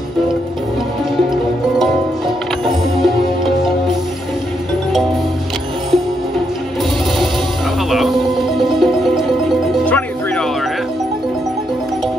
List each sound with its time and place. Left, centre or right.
3.0 s music: centre
7.9 s music: centre